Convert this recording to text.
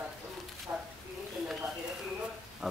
Saat ini dan saat ini.